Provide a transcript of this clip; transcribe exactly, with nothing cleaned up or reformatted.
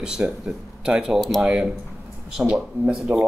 Is the, the title of my um, somewhat methodological.